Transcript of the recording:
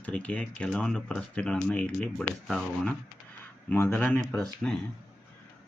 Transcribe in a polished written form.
ಪತ್ರಿಕೆಯ ಕೆಲವೊಂದು ಪ್ರಶ್ನೆಗಳನ್ನು ಇಲ್ಲಿ ಬಿಡಿಸ್ತಾ ಹೋಗೋಣ. ಮೊದಲನೇ ಪ್ರಶ್ನೆ.